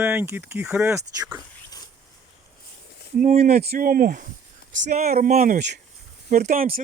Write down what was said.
Маленький такий хрестичок. Ну і на цьому все, Романович. Вертаємося.